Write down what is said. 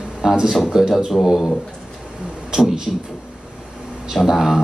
那这首歌叫做《祝你幸福》，希望大家。